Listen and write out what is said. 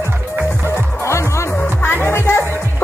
100 meters.